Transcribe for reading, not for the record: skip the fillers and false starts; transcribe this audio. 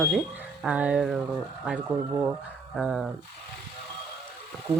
হবে। আর আর করবো।